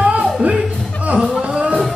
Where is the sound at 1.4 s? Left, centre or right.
Right.